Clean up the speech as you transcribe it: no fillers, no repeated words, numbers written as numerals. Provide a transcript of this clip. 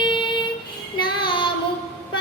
ನಾ.